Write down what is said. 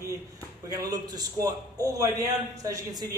Here, we're going to look to squat all the way down. So as you can see, the